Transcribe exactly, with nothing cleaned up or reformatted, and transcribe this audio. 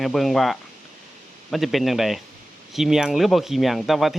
ให้เบิ่งว่า มันจะเป็นจั่งใด ขี้เมียงหรือบ่ขี้เมียงแต่ว่า